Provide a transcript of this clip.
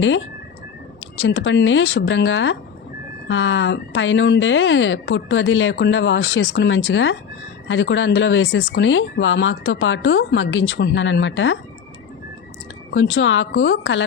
చింతపండుని శుభ్రంగా పైన ఉండే పొట్టు అది లేకుండా వాష్ చేసుకుని మంచిగా అది కూడా అందులో వేసేసుకుని వామాకుతో పాటు మగ్గించుకుంటున్నాను అనమాట. కొంచెం ఆకు కలర్.